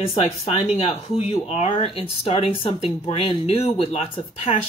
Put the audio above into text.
It's like finding out who you are and starting something brand new with lots of passion.